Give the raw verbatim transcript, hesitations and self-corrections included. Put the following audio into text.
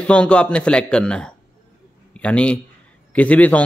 Song को आपने select करना है, यानी किसी भी सॉन्ग।